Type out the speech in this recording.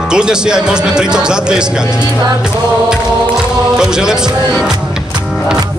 Kľudne si aj môžeme pritom zatlieskať. To už je lepšie.